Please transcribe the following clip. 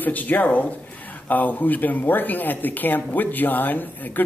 Fitzgerald, who's been working at the camp with John, a good